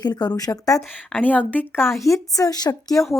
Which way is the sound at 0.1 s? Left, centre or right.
Left.